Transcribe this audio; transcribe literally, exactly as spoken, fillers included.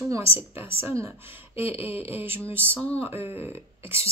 À cette personne et, et, et je me sens, euh, excusez-moi.